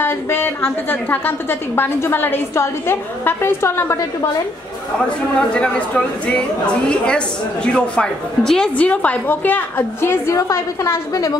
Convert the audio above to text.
আসবেন ঢাকা আন্তর্জাতিক বাণিজ্য মেলার এই স্টলটিতে। আপনার স্টল নাম্বারটা একটু বলেন। আমাদের স্টল যেটা stall GS05। GS05, ওকে, GS05 এখানে আসবেন এবং।